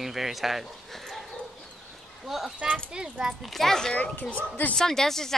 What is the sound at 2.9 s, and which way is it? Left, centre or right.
Speech, centre.